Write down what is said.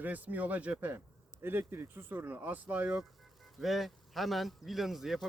Resmi yola cephe. Elektrik, su sorunu asla yok ve hemen villanızı yapabilirsiniz.